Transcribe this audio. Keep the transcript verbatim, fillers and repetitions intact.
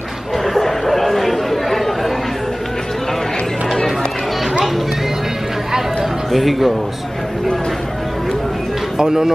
There he goes. Oh, no, no.